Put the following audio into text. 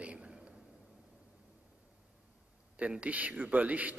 Denn dich überlichtet.